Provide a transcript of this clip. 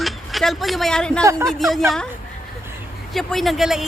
Cellphone yung may-ari ng video niya. Siya po yung nagala.